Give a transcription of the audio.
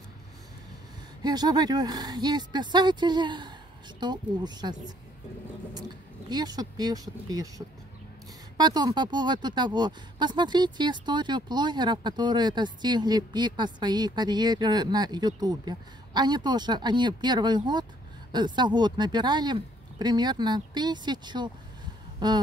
Я же говорю, есть писатели, что ужас. Пишут, пишут, пишут. Потом, по поводу того, посмотрите историю блогеров, которые достигли пика своей карьеры на Ютубе. Они тоже, они первый год, за год набирали примерно 1000.